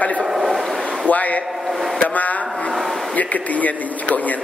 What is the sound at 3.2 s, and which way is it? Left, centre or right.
A man's voice, left.